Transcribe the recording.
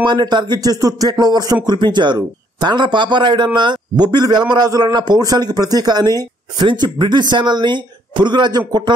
కుటుంబాన్ని టార్గెట్ చేస్తూ ట్వీట్ల వర్షం కురిపించారు. తాండ్ర పాపారాయుడన్న బొబ్బిలి వెలమరాజులన్న పౌరుషానికి ప్రతీక అని, ఫ్రెంచ్ బ్రిటిష్ సేనల్ని పొరుగురాజ్యం కుట్ర.